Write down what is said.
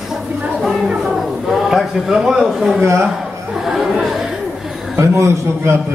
Так же про мойого шовґра,